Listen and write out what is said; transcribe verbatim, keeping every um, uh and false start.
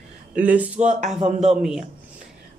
Le soir avan m dòmi an.